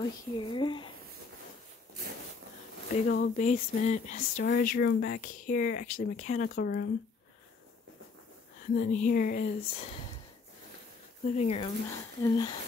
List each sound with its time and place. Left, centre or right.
0.0 s speech: centre
3.1 s speech: left
8.6 s speech: left
11.2 s speech: left